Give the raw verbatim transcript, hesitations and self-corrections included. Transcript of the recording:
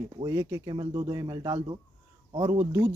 वो एक एक एम एल दो दो एम एल डाल दो और वो दूध।